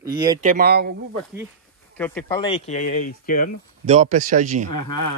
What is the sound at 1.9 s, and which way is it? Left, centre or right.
Speech, centre.